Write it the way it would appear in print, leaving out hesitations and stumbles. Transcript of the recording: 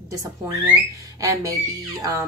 Disappointed and maybe